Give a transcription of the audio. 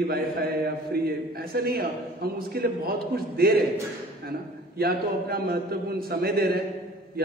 Wifi या free है, ऐसा नहीं है। हम उसके लिए बहुत कुछ दे रहे हैं, है ना। या तो अपना महत्वपूर्ण समय दे रहे हैं।